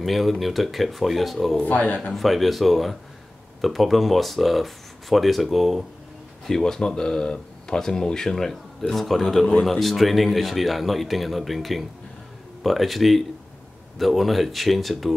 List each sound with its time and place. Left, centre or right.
0.0 s speech: centre
1.6 s a man's voice: left
2.1 s speech: centre
6.4 s speech: centre